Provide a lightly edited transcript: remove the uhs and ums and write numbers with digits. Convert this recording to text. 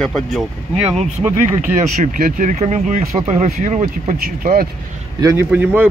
Подделка. Не, ну смотри, какие ошибки. Я тебе рекомендую их сфотографировать и почитать. Я не понимаю.